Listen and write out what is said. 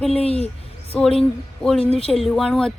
પેલી સોળીન ઓળીનું છેલ્લું વાણું હતું.